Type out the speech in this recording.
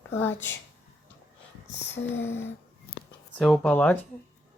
Плач. Це Це у палаті?